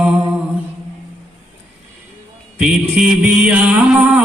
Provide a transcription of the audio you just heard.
পৃথিবী আমার।